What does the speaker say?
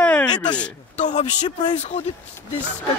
Это что вообще происходит здесь?